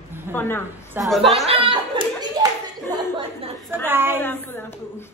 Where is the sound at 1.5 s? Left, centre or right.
Centre.